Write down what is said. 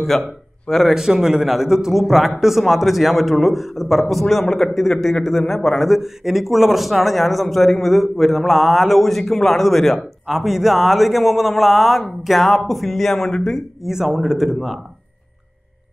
വെക്കുക, വേറെ രക്ഷയൊന്നുമില്ല ഇതിനകത്ത്. ഇത് ത്രൂ പ്രാക്ടീസ് മാത്രമേ ചെയ്യാൻ പറ്റുള്ളൂ. അത് പർപ്പസ്ഫുള്ളി നമ്മൾ കട്ട് ചെയ്ത് കട്ട് ചെയ്ത് കട്ട് ചെയ്ത് തന്നെ പറയണത്. എനിക്കുള്ള പ്രശ്നമാണ്, ഞാൻ സംസാരിക്കുമ്പോൾ ഇത് വരും, നമ്മൾ ആലോചിക്കുമ്പോഴാണ് ഇത് വരിക. അപ്പോൾ ഇത് ആലോചിക്കാൻ പോകുമ്പോൾ നമ്മൾ ആ ഗ്യാപ്പ് ഫില്ല് ചെയ്യാൻ വേണ്ടിയിട്ട് ഈ സൗണ്ട് എടുത്തിടുന്നതാണ്.